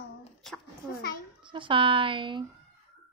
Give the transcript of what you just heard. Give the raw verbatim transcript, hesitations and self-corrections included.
Selesai. Selesai.